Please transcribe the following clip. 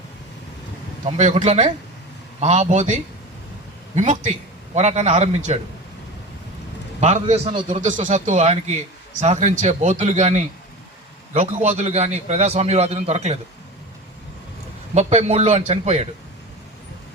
91లోనే మహాబోధి విముక్తి పోరాటాన్ని ఆరంభించాడు. భారతదేశంలో దురదృష్టవశాత్తు ఆయనకి సహకరించే బౌద్ధులు కానీ, లౌకికవాదులు కానీ, ప్రజాస్వామ్యవాదులు దొరకలేదు. 33లో ఆయన చనిపోయాడు.